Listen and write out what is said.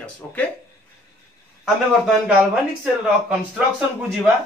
Okay, ଆମେ ବର୍ତ୍ତମାନ ଗାଲଭାନିକ cell ର କନଷ୍ଟ୍ରକ୍ସନ କୁ ଯିବା।